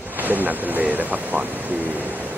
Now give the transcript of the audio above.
เล่นน้ำทะเลและพักผ่อนที่